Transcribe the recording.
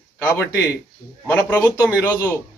కాబట్టి మన ప్రభుత్వం ఈరోజు